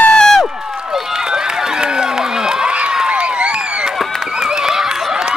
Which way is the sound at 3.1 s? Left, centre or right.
Right.